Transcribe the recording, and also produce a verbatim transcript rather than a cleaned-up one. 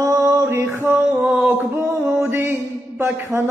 خاک بودی به.